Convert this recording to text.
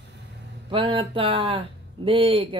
Planta negra.